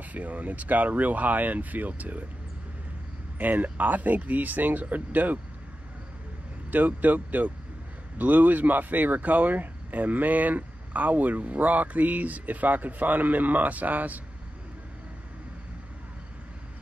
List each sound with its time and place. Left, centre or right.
0.0 s speech: right
3.3 s speech: right
6.7 s speech: right